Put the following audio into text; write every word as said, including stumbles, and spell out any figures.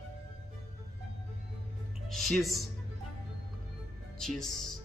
X. X.